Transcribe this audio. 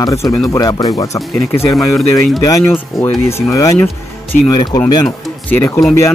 Resolviendo por allá por el WhatsApp. Tienes que ser mayor de 20 años o de 19 años si no eres colombiano. Si eres colombiano,